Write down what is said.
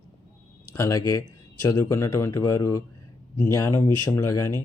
అలాగే చదువుకున్నటువంటి వారు జ్ఞానం విషయంలో కానీ.